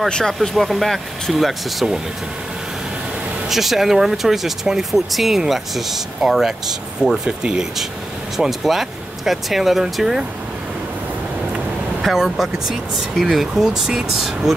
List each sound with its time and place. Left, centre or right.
0.1 s speech: centre
3.4 s speech: centre
12.0 s speech: centre